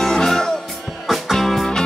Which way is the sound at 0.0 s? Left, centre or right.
Centre.